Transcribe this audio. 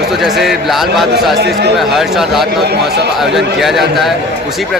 दोस्तों जैसे लाल बहादुर शास्त्री स्कूल में हर साल रात महोत्सव का आयोजन किया जाता है, उसी प्रकार।